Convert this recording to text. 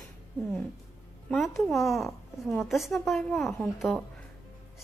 うん。まあ、あとは、私の場合は本当。